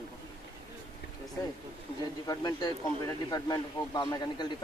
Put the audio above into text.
ঠিক আছে, যে ডিপার্টমেন্টে কম্পিউটার ডিপার্টমেন্ট হোক বা মেকানিক্যাল।